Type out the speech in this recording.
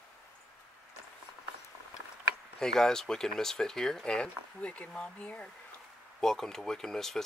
Hey guys, Wicked Misfit here, and Wicked Mom here. Welcome to Wicked Misfit's.